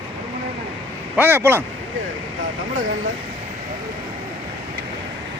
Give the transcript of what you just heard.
வாங்க போகலாம். தமிழகம்.